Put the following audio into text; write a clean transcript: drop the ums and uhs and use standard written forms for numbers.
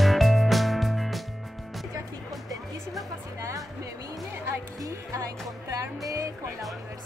Yo aquí contentísima, fascinada, me vine aquí a encontrarme con la universidad.